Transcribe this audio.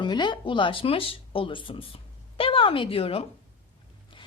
Formüle ulaşmış olursunuz. Devam ediyorum.